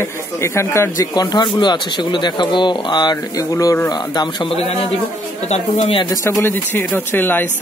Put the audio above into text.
এখানকার যে কণ্ঠহারগুলো আছে সেগুলো দেখাবো আর এগুলোর দাম সম্পর্কে জানিয়ে দিব। তো তারপর আমি অ্যাড্রেসটা বলে দিচ্ছি। এটা হচ্ছে।